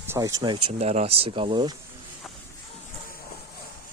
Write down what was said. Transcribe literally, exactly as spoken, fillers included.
Çay içmək üçün də ərazisi qalır.